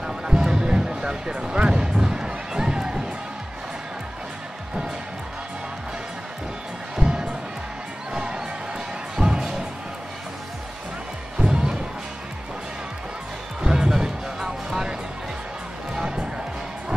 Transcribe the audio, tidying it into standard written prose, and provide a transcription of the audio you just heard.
डालते रहो।